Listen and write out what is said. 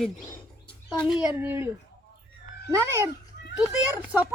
તમે યાર રેડ્યો. ના ના યાર, તું તો યાર.